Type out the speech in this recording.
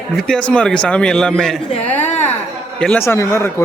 வித்தியாசமா இருக்கு சாமி எல்லாமே. எல்லா சாமி மாதிரி இருக்கு.